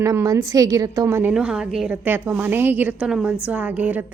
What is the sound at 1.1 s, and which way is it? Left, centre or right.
Speech, right.